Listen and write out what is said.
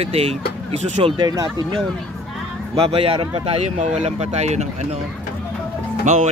Everything, isushoulder natin yun. Babayaran pa tayo, mawalan pa tayo ng ano. Mawalan.